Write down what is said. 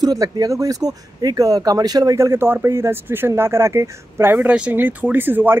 खूबसूरत लगती है। अगर कोई इसको एक कमर्शियल व्हीकल के तौर पे ही रजिस्ट्रेशन ना करा के प्राइवेट रजिस्ट्रेशन के लिए थोड़ी सी जुगाड़।